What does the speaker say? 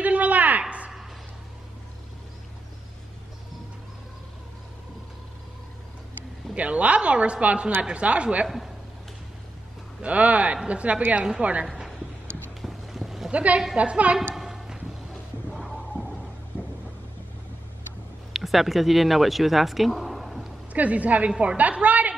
And relax. You get a lot more response from that dressage whip. Good. Lift it up again in the corner. That's okay. That's fine. Is that because he didn't know what she was asking? It's because he's having forward. That's right. It.